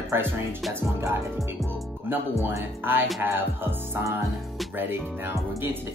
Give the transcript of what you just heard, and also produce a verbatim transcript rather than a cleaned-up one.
Price range, that's one guy I think they will. Number one, I have Haason Reddick. Now we're getting to the